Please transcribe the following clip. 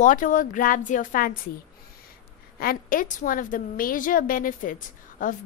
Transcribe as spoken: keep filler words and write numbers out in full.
Whatever grabs your fancy. And it's one of the major benefits of.